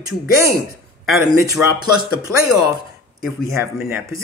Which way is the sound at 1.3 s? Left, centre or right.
Centre.